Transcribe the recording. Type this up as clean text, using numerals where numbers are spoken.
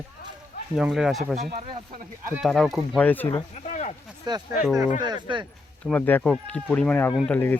জঙ্গলের আশেপাশে, তো তারাও খুব ভয়ে ছিল। তো তোমরা দেখো কি পরিমাণে আগুনটা লেগেছে।